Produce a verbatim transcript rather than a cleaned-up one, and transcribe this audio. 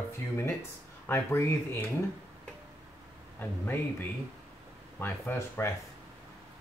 A few minutes, I breathe in, and maybe my first breath.